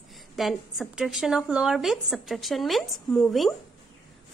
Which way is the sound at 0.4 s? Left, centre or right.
Centre.